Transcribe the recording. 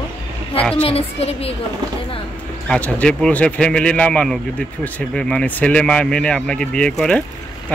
হ্যাঁ, তো ম্যানেজ করে বিয়ে করবো, তাই না? আচ্ছা, যে পুরুষের ফ্যামিলি না মানুক, যদি মানে ছেলে মা মেনে আপনাকে বিয়ে করে।